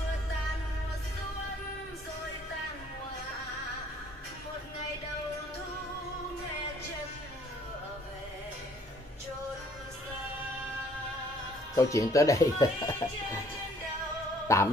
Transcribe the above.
Câu chuyện tới đây tạm.